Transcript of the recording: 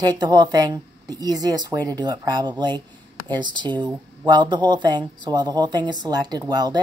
Take the whole thing. The easiest way to do it probably is to weld the whole thing. So while the whole thing is selected, weld it.